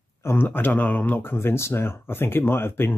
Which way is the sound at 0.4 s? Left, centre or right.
Left.